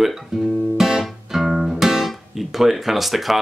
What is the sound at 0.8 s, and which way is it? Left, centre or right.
Guitar, centre.